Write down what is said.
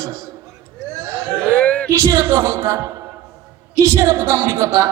কিসের এত অহংকার, কিসের এত দাম্ভিকতা?